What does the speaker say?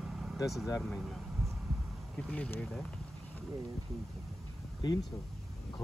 10,000 महीना। कितनी भेड़ है? ये 300। 300।